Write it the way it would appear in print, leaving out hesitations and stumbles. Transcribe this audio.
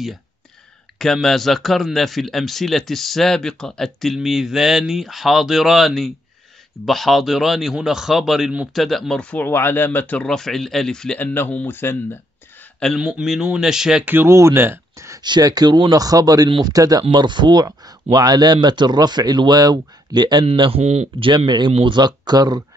كما ذكرنا في الأمثلة السابقة. التلميذان حاضران، بحاضران هنا خبر المبتدأ مرفوع وعلامة الرفع الألف لأنه مثنى. المؤمنون شاكرون، شاكرون خبر المبتدأ مرفوع وعلامة الرفع الواو لأنه جمع مذكر.